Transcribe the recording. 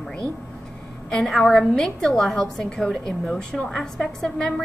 And our amygdala helps encode emotional aspects of memory.